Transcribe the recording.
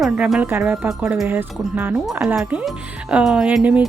2 రెమ్మల కరివేపాకు కూడా వేసేసుకుంటున్నాను. అలాగే ఎండుమిర్చి.